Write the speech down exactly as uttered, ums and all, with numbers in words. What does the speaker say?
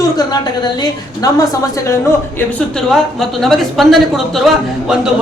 ಕರ್ನಾಟಕದಲ್ಲಿ ನಮ್ಮ ಸಮಸ್ಯೆಗಳನ್ನು ಎಬ್ಬಿಸುತ್ತಿರುವ ಮತ್ತು ನಮಗೆ ಸ್ಪಂದನೆ ಕೊಡುತ್ತಿರುವ ಒಂದು.